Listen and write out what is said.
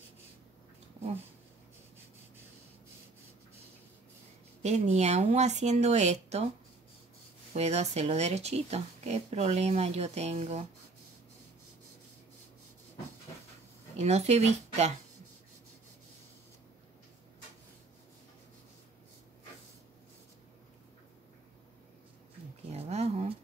Oh. Ni aún haciendo esto, puedo hacerlo derechito. ¿Qué problema yo tengo? Y no soy visca. Aquí abajo.